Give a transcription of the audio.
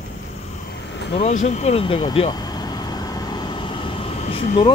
노란 선 끄는 데가 어디야? 노란.